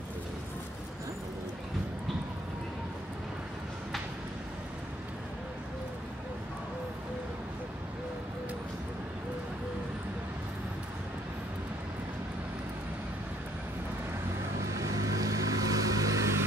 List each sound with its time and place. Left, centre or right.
14.8 s vehicle: right